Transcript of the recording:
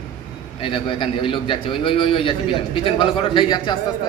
এই দেখো, এখান দিয়ে ওই লোক যাচ্ছে, ওই ওই ওই ওই যাচ্ছে, পিছন পিছন ফলো করো, সেই যাচ্ছে আস্তে আস্তে।